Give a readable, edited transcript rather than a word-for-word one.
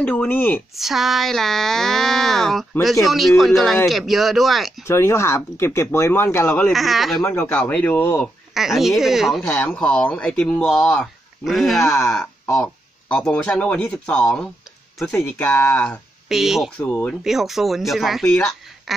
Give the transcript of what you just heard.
ดูนี่ ใช่แล้ว มันเก็บ แล้วช่วงนี้คนกำลังเก็บเยอะด้วย ช่วงนี้เขาหาเก็บโปเกมอนกันเราก็เลยมีโปเกมอนเก่าๆให้ดู อันนี้เป็นของแถมของไอติมวอลเมื่อออกโปรโมชั่นเมื่อวันที่ 12 พฤศจิกาปี 60 ปี 60 เกือบ ใช่ไหม 2 ปีละ